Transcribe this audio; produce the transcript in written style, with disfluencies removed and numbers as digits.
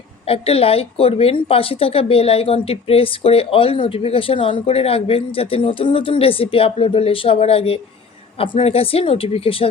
একটা লাইক করবেন, পাশে থাকা বেল আইকনটি প্রেস করে all notification on করে রাখবেন, যাতে নতুন নতুন রেসিপি আপলোড হলে সবার আগে আপনার কাছে নোটিফিকেশান।